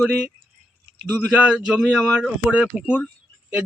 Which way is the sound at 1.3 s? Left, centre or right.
Centre.